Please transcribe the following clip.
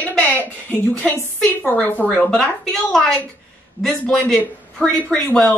In the back, and you can't see for real, for real. But I feel like this blended pretty, pretty well.